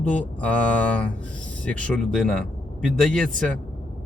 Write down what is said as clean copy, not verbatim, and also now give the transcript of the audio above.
А якщо людина піддається,